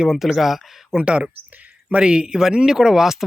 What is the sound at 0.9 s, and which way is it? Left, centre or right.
Speech, right.